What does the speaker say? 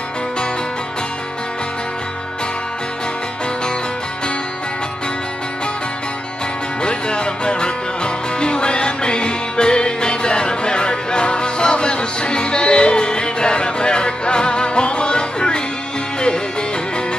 Ain't that America? You and me, babe, ain't that America? Something to see, babe, ain't that America? Home of the free, yeah, yeah.